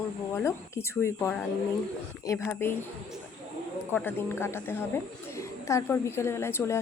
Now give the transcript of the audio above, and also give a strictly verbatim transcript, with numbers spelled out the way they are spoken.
করবো বলো, কিছুই করার নেই, এভাবেই কটা দিন কাটাতে হবে। তারপর বিকেলবেলায় চলে।